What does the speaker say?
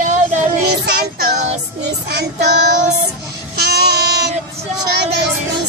Knees and toes, knees and toes. Head, shoulders, knees.